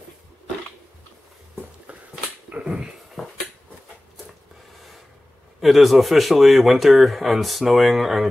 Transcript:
It is officially winter and snowing and